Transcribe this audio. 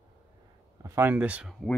I find this